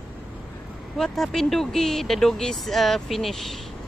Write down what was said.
What happened, doggy? The doggy's finished.